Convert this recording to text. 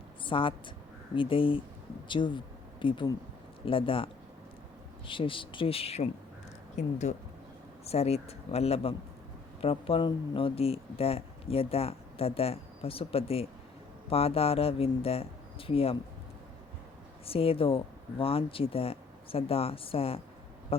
சாத் விதைஜுவிபும் லதா சிஸ்ரீஷும் ஹிந்து சரித் வல்லபம் பிரபன்னோதி த யதா தத பசுபதே பாதாரவிந்த த்வயம் சேதோ வாஞ்சித சதா ச.